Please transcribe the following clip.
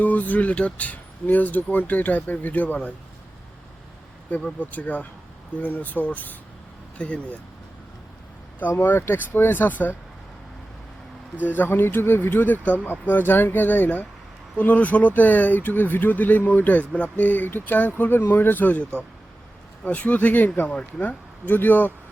News related, news documentary টাইপের video বানাই, paper পত্রিকা বিভিন্ন সোর্স থেকে নিয়ে। তো আমার একটা এক্সপিরিয়েন্স আছে যে যখন ইউটিউবে ভিডিও দেখতাম, আপনারা জানেন কিনা জানি না, 15-16-তে ইউটিউবে ভিডিও দিলেই মনিটাইজ, মানে আপনি ইউটিউব চ্যানেল খুলবেন মনিটাইজ হয়ে যেত, শুরু থেকে ইনকাম আর কি না। যদিও।